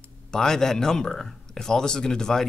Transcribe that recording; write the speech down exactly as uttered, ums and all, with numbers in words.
by that number, if all this is going to divide